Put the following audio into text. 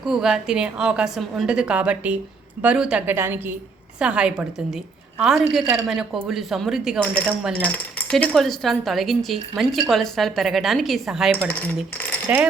ఎక్కువగా తినే అవకాశం ఉండదు కాబట్టి బరువు తగ్గడానికి సహాయపడుతుంది. ఆరోగ్యకరమైన కొవ్వులు సమృద్ధిగా ఉండటం వలన చెడు కొలెస్ట్రాల్ తొలగించి మంచి కొలెస్ట్రాల్ పెరగడానికి సహాయపడుతుంది.